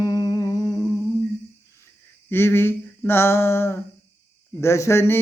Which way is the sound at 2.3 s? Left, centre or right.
Left.